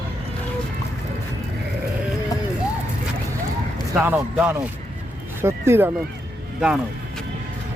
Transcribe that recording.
দানব দানব, সত্যি দানব। দানব।